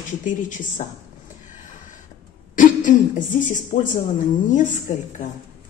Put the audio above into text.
4 часа. Здесь использовано несколько.